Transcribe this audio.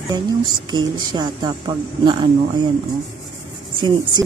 Yan yung scales yata pag na ano, ayan oh.